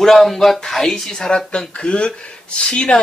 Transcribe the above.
아브라함과 다윗이 살았던 그 신앙.